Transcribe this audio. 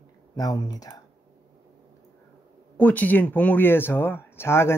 나옵니다. 꽃이 진 봉우리에서 작은